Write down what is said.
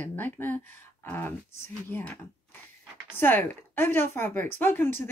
Nightmare. So yeah. So, Overdale Fabrics, welcome to